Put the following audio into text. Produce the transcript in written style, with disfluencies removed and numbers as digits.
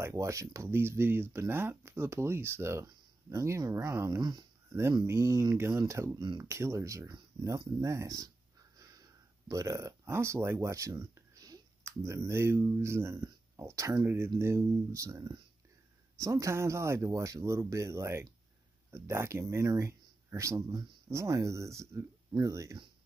Like watching police videos, but not for the police, though. Don't get me wrong. Them mean gun-toting killers are nothing nice. But I also like watching the news and alternative news, and sometimes I like to watch a little bit like a documentary or something, as long as it's really